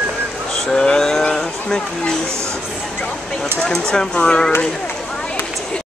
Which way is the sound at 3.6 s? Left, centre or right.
Centre.